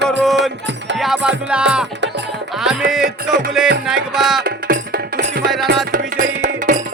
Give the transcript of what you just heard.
करून या बाजूला अमित चौगुले नाईकबा कुस्ती मैदानात विजयी.